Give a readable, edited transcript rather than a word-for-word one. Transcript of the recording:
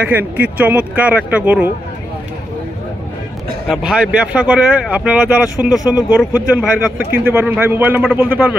দেখেন কি চমৎকার একটা গরু। ভাই ব্যবসা করে, আপনারা যারা সুন্দর সুন্দর গরু খুঁজছেন ভাইয়ের কাছ থেকে কিনতে পারবেন। ভাই মোবাইল নাম্বারটা বলতে পারবেন?